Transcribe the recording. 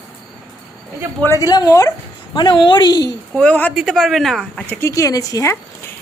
এই যে বলে দিলাম ওর, মানে ওরই, কেউ হাত দিতে পারবে না। আচ্ছা, কী কী এনেছি? হ্যাঁ।